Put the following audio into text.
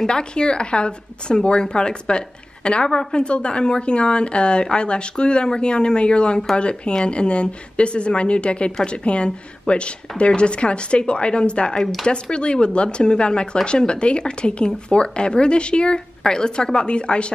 And back here I have some boring products, but an eyebrow pencil that I'm working on, eyelash glue that I'm working on in my year-long project pan, and then this is in my new decade project pan, which they're just kind of staple items that I desperately would love to move out of my collection, but they are taking forever this year. All right, let's talk about these eyeshadows.